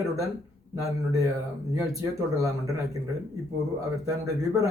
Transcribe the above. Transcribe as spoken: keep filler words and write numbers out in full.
அவருடன் நான் என்னுடைய நிகழ்ச்சியை தொடரலாம் என்று நினைக்கின்றேன். இப்போது அவர் தன்னுடைய விவரம்.